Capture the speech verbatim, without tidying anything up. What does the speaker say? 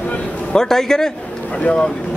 और टाइगर?